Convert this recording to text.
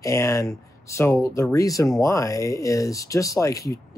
And so the reason why is just like you,